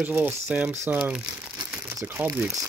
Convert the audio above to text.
There's a little Samsung, is it called the